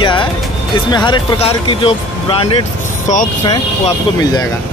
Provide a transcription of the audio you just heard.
है, इसमें हर एक प्रकार की जो ब्रांडेड शॉप्स हैं वो आपको मिल जाएगा।